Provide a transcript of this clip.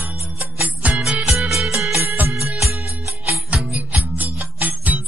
(no speech)